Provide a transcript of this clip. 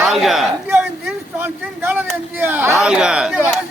வாழ்க. இந்தியாவின் jeans டான்ஸின் collar MGR. வாழ்க.